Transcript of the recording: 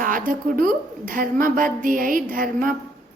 సాధకుడు ధర్మబద్ధి అయి ధర్మ.